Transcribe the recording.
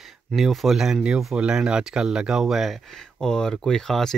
New फोरलैंड आजकल लगा हुआ है और कोई ख़ास।